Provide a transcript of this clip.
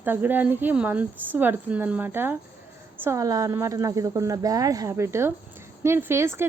తగ్గడానికి months పడుతుందన్నమాట. So అలా అనమాట నాకు ఇది ఒక బ్యాడ్ హ్యాబిట్. నేను ఫేస్కి.